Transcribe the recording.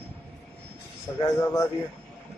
So guys, I love you.